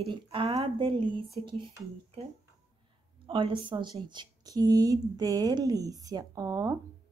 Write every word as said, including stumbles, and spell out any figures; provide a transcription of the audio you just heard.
A delícia que fica. Olha só, gente, que delícia, ó.